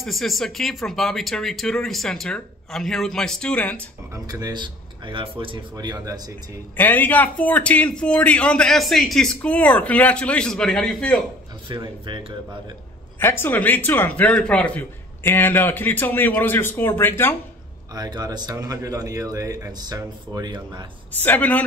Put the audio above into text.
This is Sakib from Bobby Tariq Tutoring Center. I'm here with my student. I'm Kanishk. I got 1440 on the SAT. And he got 1440 on the SAT score. Congratulations, buddy. How do you feel? I'm feeling very good about it. Excellent. Me too. I'm very proud of you. And can you tell me what was your score breakdown? I got a 700 on ELA and 740 on math. 700.